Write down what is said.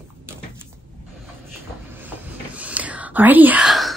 Alrighty.